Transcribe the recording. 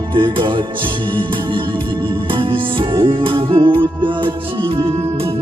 때같이 쏟아지는.